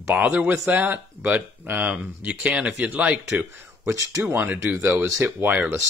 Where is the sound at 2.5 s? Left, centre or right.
Centre.